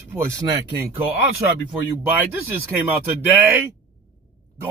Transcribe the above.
Boy, Snack King Cole. I'll try before you buy. This just came out today.